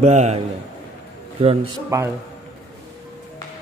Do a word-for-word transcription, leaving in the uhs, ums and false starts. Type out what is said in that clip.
Ya. Drone spal.